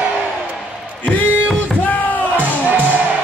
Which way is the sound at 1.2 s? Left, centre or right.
Left.